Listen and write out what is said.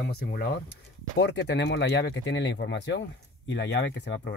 Simulador, porque tenemos la llave que tiene la información y la llave que se va a programar.